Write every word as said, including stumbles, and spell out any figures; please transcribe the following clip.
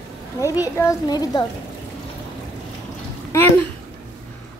Maybe it does, maybe it doesn't. And